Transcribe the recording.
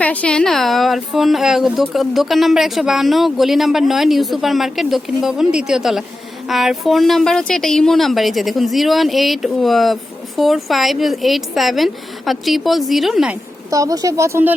Fashion. আর phone, দোকান number 152, গলি number 9, new super market, দক্ষিণ ভবন, দ্বিতীয় তলা। আর ফোন নাম্বার হচ্ছে, এটা ইমো নাম্বার, এই যে দেখুন, 01845870009। তো অবশ্যই পছন্দ।